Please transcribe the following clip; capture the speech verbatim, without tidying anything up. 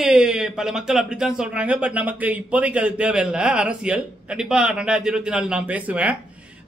பல மக்கள் அப்படித்தான் சொல்றாங்க. பட் நமக்கு இப்போதைக்கு அது தேவையில்லை. அரசியல் கண்டிப்பா ரெண்டாயிரத்தி இருபத்தி நாலு நான் பேசுவேன்.